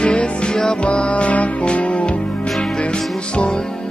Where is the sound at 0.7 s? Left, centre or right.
Left.